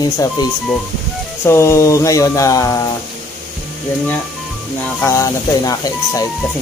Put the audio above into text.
Sa Facebook. So ngayon, yan nga, naka-excite kasi.